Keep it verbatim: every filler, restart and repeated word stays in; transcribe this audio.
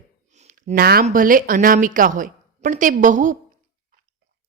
નામ ભલે અનામિકા હોય, પણ તે બહુ.